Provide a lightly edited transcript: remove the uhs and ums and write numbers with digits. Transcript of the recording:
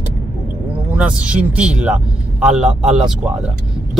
una scintilla alla squadra.